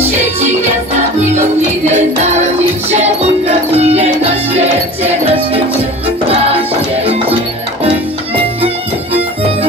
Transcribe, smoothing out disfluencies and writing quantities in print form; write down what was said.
Świeci gwiazda migotliwie, narodził się Bóg prawdziwie na świecie, na świecie, na świecie.